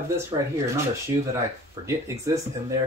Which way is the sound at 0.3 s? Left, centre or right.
Centre.